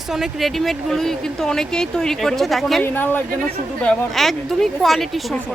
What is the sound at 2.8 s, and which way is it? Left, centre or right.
Speech, left.